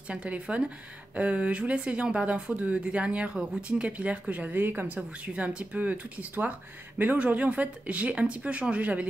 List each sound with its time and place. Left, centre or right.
0.1 s speech: centre